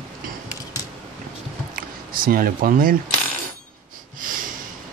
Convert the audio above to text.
Сняли панель.